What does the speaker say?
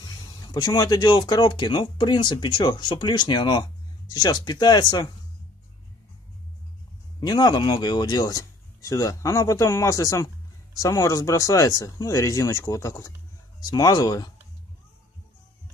Почему я это делаю в коробке? Ну, в принципе, что, чтоб лишнее оно сейчас питается. Не надо много его делать сюда. Оно потом маслицем само разбросается. Ну, я резиночку вот так вот смазываю.